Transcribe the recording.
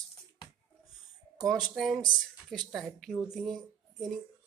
Constraints किस type की होती हैं, यानी।